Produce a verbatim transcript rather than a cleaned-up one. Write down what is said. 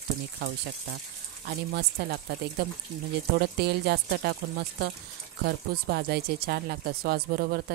तुम्ही खाऊ शकता आणि मस्त लागतात एकदम. म्हणजे थोडं तेल जास्त टाकून मस्त खरपूस भाजायचे, छान लागतात सॉसबरोबर तर.